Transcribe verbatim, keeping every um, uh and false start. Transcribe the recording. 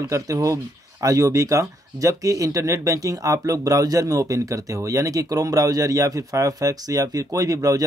करते हो आई O B का, जबकि इंटरनेट बैंकिंग आप लोग ब्राउज़र में ओपन करते हो, यानी कि क्रोम ब्राउज़र या फिर फायरफॉक्स या फिर कोई भी ब्राउज़र।